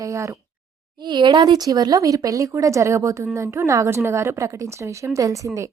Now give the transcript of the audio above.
అయ్యారు. ఈ ఏడాది చివరిలో వీరి పెళ్లి కూడా జరగబోతుందంటూ నాగార్జున గారు ప్రకటించిన విషయం తెలిసిందే.